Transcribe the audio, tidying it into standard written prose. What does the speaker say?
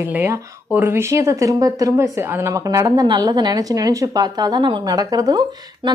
இல்லையா? ஒரு விஷயத்தை திரும்ப திரும்ப அது நமக்கு நடந்த நல்லதை நினச்சி நினச்சி பார்த்தா தான் நமக்கு நடக்கிறதும்.